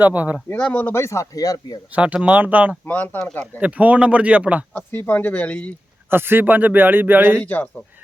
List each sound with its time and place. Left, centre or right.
0.0 s speech: right
0.5 s speech: left
0.9 s speech: left
2.2 s speech: right
2.8 s speech: left
3.6 s speech: right
4.7 s speech: left
6.1 s speech: right
7.3 s speech: left